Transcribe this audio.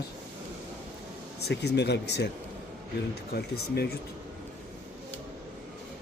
8 megapiksel görüntü kalitesi mevcut.